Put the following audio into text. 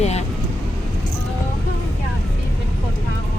เนี่ย โอ้ยาซีเป็นคนพาอ